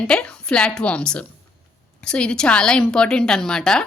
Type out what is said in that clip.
అంటే flat worms. So ఇది చాలా ఇంపార్టెంట్ అనమాట.